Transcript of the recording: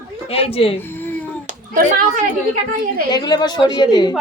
এই যে। তোর মা ওখানে দিদিকে খাইয়ে দে। এগুলো এবার সরিয়ে দে।